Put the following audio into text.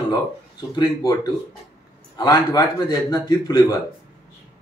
Supreme court అలాంటి వాటి మీద ఏదైనా తీర్పులు ఇవ్వాలి.